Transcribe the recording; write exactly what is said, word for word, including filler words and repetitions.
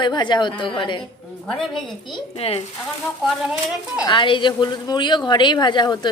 ভাজা হতো ঘরে। ঘরে ভেজেছি, হ্যাঁ, এখন সব কল হয়ে গেছে। আর এই যে হলুদ মুড়িও ঘরেই ভাজা হতো।